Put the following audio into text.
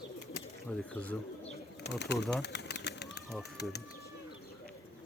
Hadi kızım. At oradan. Aferin.